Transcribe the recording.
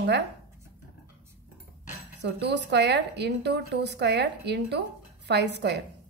So 2 square into 2 square into 5 square.